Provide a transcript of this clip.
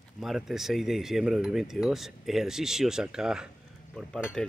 Martes 6 de diciembre de 2022, ejercicios acá por parte del